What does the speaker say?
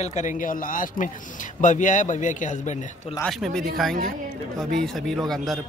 करेंगे। और लास्ट में भव्या है, भव्या के हस्बैंड है, तो लास्ट में भी दिखाएंगे। तो अभी सभी लोग अंदर।